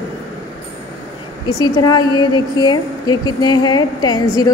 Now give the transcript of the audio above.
इसी तरह ये देखिए, ये कितने हैं? 10 0।